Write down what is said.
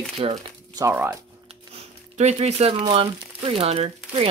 Jerk. It's alright. 3371, 300, 300.